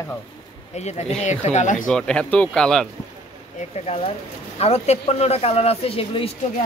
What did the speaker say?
দেখাও, এই যে দেখেন, এই একটা কালার। মাই গড, এত কালার। একটা কালার, আরো 53টা কালার আছে, সেগুলো স্টকে।